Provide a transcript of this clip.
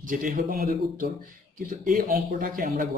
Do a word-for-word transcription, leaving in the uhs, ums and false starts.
যেটাই হবে আমাদের উত্তর। কিন্তু এই অঙ্কটাকে আমরা।